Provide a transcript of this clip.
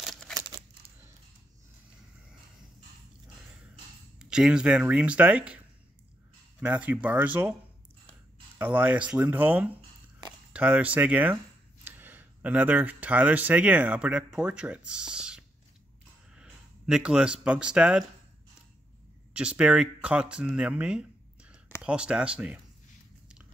James Van Riemsdyk, Mathew Barzal, Elias Lindholm, Tyler Seguin, another Tyler Seguin, Upper Deck Portraits. Nicholas Bogstad, Jesperi Kotkaniemi, Paul Stastny.